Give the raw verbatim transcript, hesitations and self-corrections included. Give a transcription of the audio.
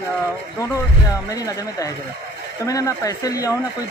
दोनों मेरी नज़र में दहेज रहता है। तो मैंने ना पैसे लिया हूँ ना कोई।